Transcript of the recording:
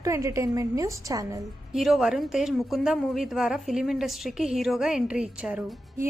To entertainment news channel. Hero Varun Tej Mukunda movie ద్వారా film ఇండస్ట్రీకి హీరోగా entry ఇచ్చారు. ఈ